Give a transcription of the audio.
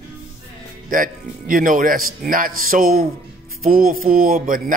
That, you know, that's not so full, but